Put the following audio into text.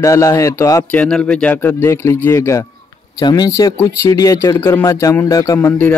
डाला है, तो आप चैनल पे जाकर देख लीजिएगा। जमीन से कुछ सीढ़ियाँ चढ़कर माँ चामुंडा का मंदिर।